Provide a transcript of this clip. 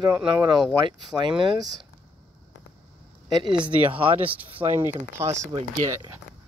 Don't know what a white flame is. It is the hottest flame you can possibly get.